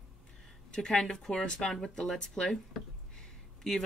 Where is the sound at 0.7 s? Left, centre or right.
Centre.